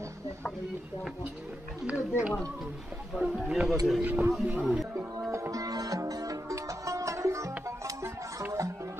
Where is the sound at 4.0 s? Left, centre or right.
Right.